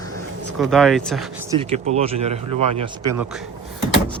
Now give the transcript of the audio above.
Складається стільки положення регулювання спинок.